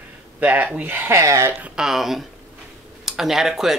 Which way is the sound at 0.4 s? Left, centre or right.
Right.